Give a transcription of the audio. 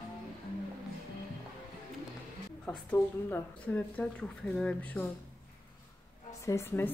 Hasta oldum da. Bu sebepten çok fenayım şu an. Ses mes.